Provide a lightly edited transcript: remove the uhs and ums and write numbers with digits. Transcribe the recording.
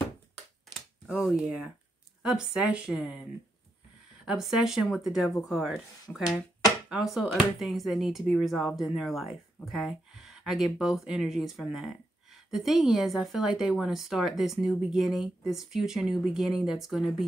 Oh, yeah. Obsession. Obsession with the Devil card, okay? Also, other things that need to be resolved in their life, okay? I get both energies from that. The thing is, I feel like they want to start this new beginning, this future new beginning that's going to be